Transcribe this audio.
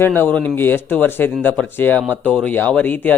ಅವರು ನಿಮಗೆ ಎಷ್ಟು ವರ್ಷದಿಂದ ಪರಿಚಯ ಮತ್ತು ಅವರು ಯಾವ ರೀತಿಯಾಗಿ